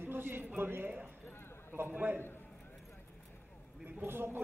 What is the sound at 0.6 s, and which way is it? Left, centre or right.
A man's voice, right.